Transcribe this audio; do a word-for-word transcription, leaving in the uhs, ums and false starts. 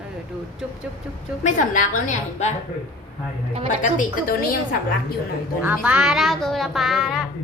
ออดูจุ๊บจุ๊บจุ๊บจุ๊บ ไม่สำลักแล้วเนี่ยเห็นปะ แต่มันจะ ปกติแต่ตัวนี้ยังสำลักอยู่หน่อยตัวนี้ เอาปลาแล้วตัวละปลาแล้ว